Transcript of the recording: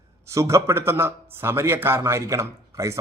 സുഖപ്പെടുത്തുന്ന സമരിയക്കാരനായിരിക്കണം. ക്രൈസ്തവ.